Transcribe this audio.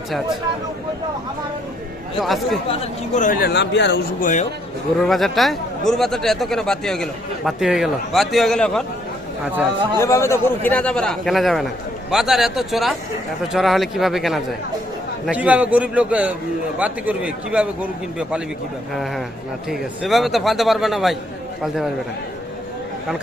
আচ্ছা আচ্ছা, তো আজকে কি করে হইলে লাম্পি আর অসুখ হয়েও গরুর বাজারটা, গরু বাজারটা এত কেন বাতি হয়ে গেল? বাতি হয়ে গেল। বাতি হয়ে গেল এখন। আচ্ছা আচ্ছা, এভাবে তো গরু কিনা যাবে না। কেনা যাবে না। বাজার এত চড়া, এত চড়া হলে কিভাবে কেনা যায় নাকি? কিভাবে গরিব লোক বাতি করবে, কিভাবে গরু কিনবে, পালিবে কিভাবে? হ্যাঁ হ্যাঁ, না ঠিক আছে, এভাবে তো পালতে পারবে না ভাই। পালতে পারবে না। কারণ।